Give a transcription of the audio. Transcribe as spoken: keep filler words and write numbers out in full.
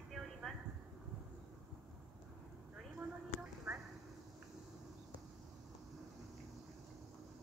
しております。乗り物に乗ります。